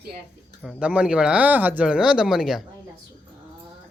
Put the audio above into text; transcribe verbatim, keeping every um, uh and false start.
हां, दम्मान घे बाळा, हात जळ ना, दम्मान घ्या. पहिला सुका.